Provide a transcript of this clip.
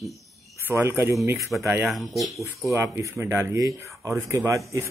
soil का जो mix बताया हमको उसको आप इसमें डालिए और उसके बाद इस